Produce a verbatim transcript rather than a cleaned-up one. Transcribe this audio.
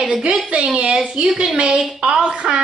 The good thing is you can make all kinds.